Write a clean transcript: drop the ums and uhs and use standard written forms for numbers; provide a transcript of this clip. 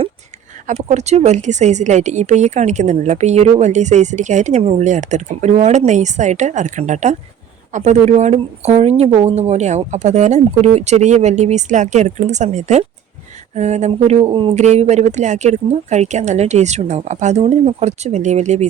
അപ്പോൾ കുറച്ച് വലിയ സൈസിലായിട്ട് ഇപ്പോൾ ഈ കാണിക്കുന്നുണ്ടല്ലോ, അപ്പോൾ ഈ ഒരു വലിയ സൈസിലേക്കായിട്ട് നമ്മൾ ഉള്ളി അറുത്തെടുക്കും. ഒരുപാട് നൈസായിട്ട് അറക്കണ്ട കേട്ടോ. അപ്പോൾ അത് ഒരുപാട് കുഴഞ്ഞു പോകുന്ന പോലെ ആവും. അപ്പോൾ അതുപോലെ നമുക്കൊരു ചെറിയ വലിയ പീസിലാക്കി എടുക്കുന്ന സമയത്ത് നമുക്കൊരു ഗ്രേവി പരുവത്തിലാക്കി എടുക്കുമ്പോൾ കഴിക്കാൻ നല്ല ടേസ്റ്റ് ഉണ്ടാവും. അപ്പോൾ അതുകൊണ്ട് നമ്മൾ കുറച്ച് വലിയ വലിയ പീസ്.